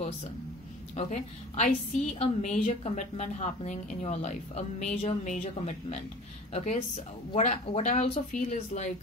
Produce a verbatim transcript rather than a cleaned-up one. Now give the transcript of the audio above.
Person. Okay, I see a major commitment happening in your life, a major, major commitment. Okay, so what I, what I also feel is like.